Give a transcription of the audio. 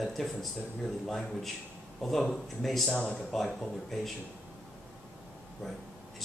That difference that really language, although it may sound like a bipolar patient, right, is